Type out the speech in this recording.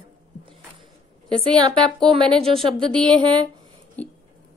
जैसे यहाँ पे आपको मैंने जो शब्द दिए हैं।